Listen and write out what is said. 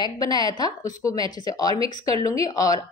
बनाया था उसको मैं अच्छे से और मिक्स कर लूँगी। और